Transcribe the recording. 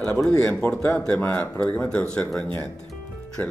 La politica è importante, ma praticamente non serve a niente. Cioè